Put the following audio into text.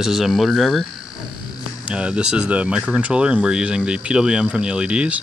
This is a motor driver. This is the microcontroller, and we're using the PWM from the LEDs.